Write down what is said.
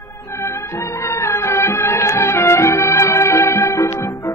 (no speech)